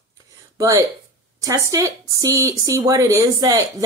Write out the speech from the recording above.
But test it, see what it is that